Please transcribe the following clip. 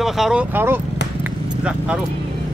خروف خروف خروف.